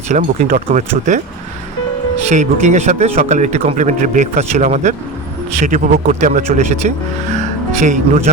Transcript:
ছিলাম booking.com-এর থ্রুতে। সেই বুকিংয়ের সাথে সকালের একটি কমপ্লিমেন্টারি ব্রেকফাস্ট ছিল আমাদের, সেটি উপভোগ করতে আমরা চলে এসেছি সেই নূরজাহান।